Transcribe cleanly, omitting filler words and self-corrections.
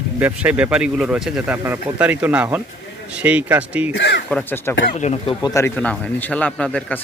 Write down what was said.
ব্যবসায়ী ব্যাপারীগুলো রয়েছে, যাতে আপনারা প্রতারিত না হন, সেই কাজটি করার চেষ্টা করবো যেন কেউ প্রতারিত না হয় ইনশাল্লাহ। আপনাদের কাছে।